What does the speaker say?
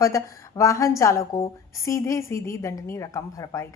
વાહન ચાલકો સીધે સીધી દંડની રકમ ભરપાઈ.